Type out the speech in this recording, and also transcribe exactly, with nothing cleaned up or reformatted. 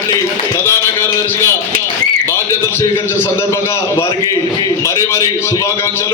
ప్రధాన కార్యదర్శిగా బాధ్యతలు స్వీకరించిన సందర్భంగా వారికి మరీ మరీ శుభాకాంక్షలు.